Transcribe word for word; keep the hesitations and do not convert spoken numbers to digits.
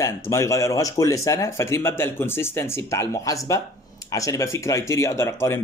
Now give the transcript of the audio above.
ما يغيروهاش كل سنة. فاكرين مبدأ ال consistency بتاع المحاسبة؟ عشان يبقى في criteria أقدر أقارن.